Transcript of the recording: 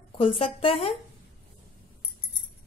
खुल सकता है।